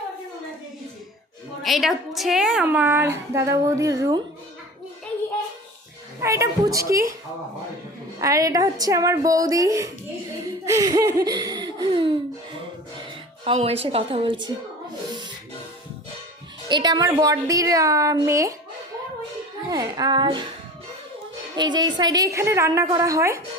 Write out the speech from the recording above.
এটা হচ্ছে আমার দাদা বৌদির রুম, আর এটা পুচকি, আর এটা হচ্ছে আমার বৌদি। অমো এসে কথা বলছি। এটা আমার বড়দির মেয়ে। হ্যাঁ, আর এই যে এই সাইডে এখানে রান্না করা হয়।